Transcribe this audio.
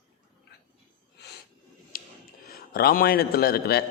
ராமாயணத்தில் இருக்கிற